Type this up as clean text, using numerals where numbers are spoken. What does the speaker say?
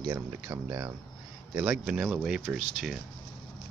Get them to come down. They like vanilla wafers too.